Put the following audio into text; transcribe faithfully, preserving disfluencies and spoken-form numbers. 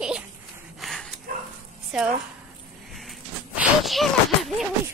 So, I cannot really.